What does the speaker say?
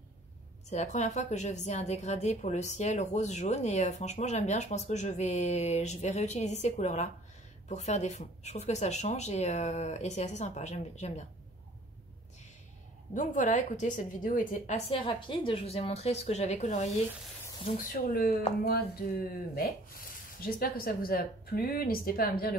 C'est la première fois que je faisais un dégradé pour le ciel rose-jaune et franchement j'aime bien, je pense que je vais réutiliser ces couleurs-là pour faire des fonds. Je trouve que ça change et c'est assez sympa, j'aime bien. Donc voilà, écoutez, cette vidéo était assez rapide, je vous ai montré ce que j'avais colorié donc sur le mois de mai. J'espère que ça vous a plu, n'hésitez pas à me dire le